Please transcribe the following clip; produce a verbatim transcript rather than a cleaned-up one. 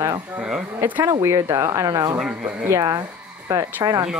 Really? It's kind of weird though. I don't know. It's a running pant, yeah. Yeah, but try it on.